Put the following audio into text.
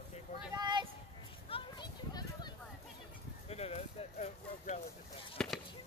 Come on, guys. No, that's a relative.